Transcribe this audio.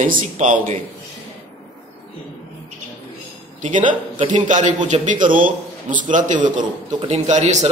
नहीं सीख पाओगे, ठीक है ना। कठिन कार्य को जब भी करो मुस्कुराते हुए करो तो कठिन कार्य सरल।